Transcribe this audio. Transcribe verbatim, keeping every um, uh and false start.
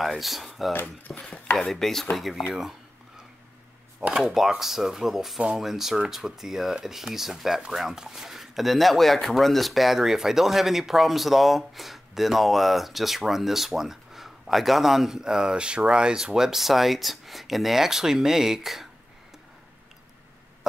Um, yeah, they basically give you a whole box of little foam inserts with the uh, adhesive background. And then that way I can run this battery. If I don't have any problems at all, then I'll uh, just run this one. I got on uh, Shirai's website, and they actually make